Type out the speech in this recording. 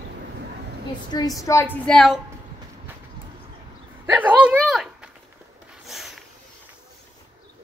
He gets 3 strikes, he's out. That's a home run!